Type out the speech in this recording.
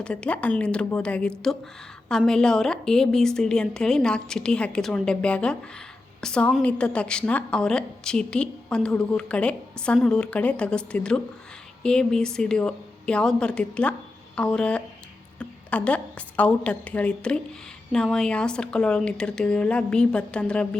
ಬರ್ತೈತಲ್ಲ, ಅಲ್ಲಿ ನಿಂದಿರ್ಬೋದಾಗಿತ್ತು. ಆಮೇಲೆ ಅವ್ರು ABCD ಅಂಥೇಳಿ ನಾಲ್ಕು ಚೀಟಿ ಹಾಕಿದ್ರು ಒಂದು ಡಬ್ಬ್ಯಾಗ. ಸಾಂಗ್ ನಿಂತ ತಕ್ಷಣ ಅವರ ಚೀಟಿ ಒಂದು ಹುಡುಗರ ಕಡೆ, ಸಣ್ಣ ಹುಡುಗರ ಕಡೆ ತೆಗೆಸ್ತಿದ್ರು. ABCD ಯಾವ್ದು ಬರ್ತಿತ್ತಲ್ಲ ಅವ್ರ ಅದು ಔಟ್ ಅಂತ ಹೇಳಿತ್ರಿ. ನಾವು ಯಾವ ಸರ್ಕಲ್ ಒಳಗೆ ನಿಂತಿರ್ತೀವಲ್ಲ, ಬಿ ಬತ್ತಂದ್ರೆ ಬಿ.